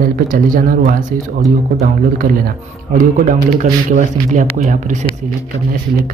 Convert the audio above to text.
पे चले जाना और वहाँ से इस ऑडियो को डाउनलोड कर लेना। ऑडियो को डाउनलोड करने के बाद सिंपली आपको यहाँ पर इसे सिलेक्ट करना है। सिलेक्ट।